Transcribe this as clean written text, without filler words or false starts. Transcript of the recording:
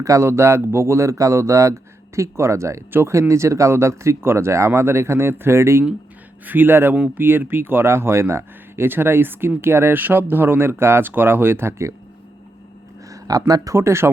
কালো দাগ, বগলের কালো দাগ ঠিক করা যায়, চোখের নিচের কালো দাগ ঠিক করা যায়। আমাদের এখানে থ্রেডিং, ফিলার এবং পিআরপি করা হয় না। এছাড়া স্কিন কেয়ারের সব ধরনের কাজ করা হয়ে থাকে। আপনার ঠোঁটে।